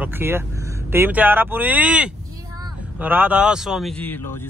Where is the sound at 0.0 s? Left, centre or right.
Centre.